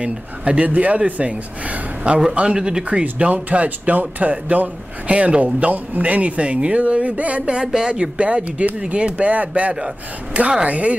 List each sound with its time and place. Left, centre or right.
0.0 s speech: right
2.0 s speech: right
3.0 s speech: right
7.5 s speech: right